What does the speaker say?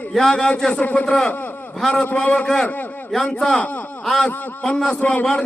या गावचे सुपुत्र भारत वावळकर यांचा आज 50वा वाढदिवस.